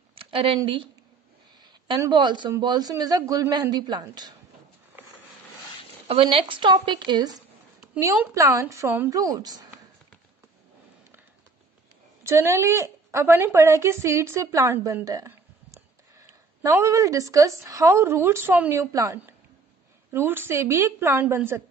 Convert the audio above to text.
Arandi and balsam. Balsam is a gul mehndi plant. Our next topic is new plant from roots. Generally अपन ने पढ़ा कि seed से plant बनता है। Now we will discuss how roots form new plant. Root से भी एक plant बन सकता।